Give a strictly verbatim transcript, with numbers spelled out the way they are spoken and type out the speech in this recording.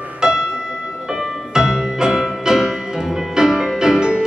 (no speech)